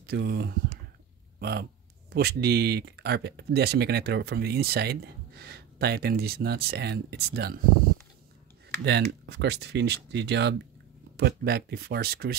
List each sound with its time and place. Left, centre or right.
0.0 s speech: right
8.8 s speech: right